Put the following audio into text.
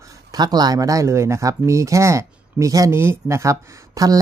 ทักไลน์มาได้เลยนะครับมีแค่นี้นะครับท่าน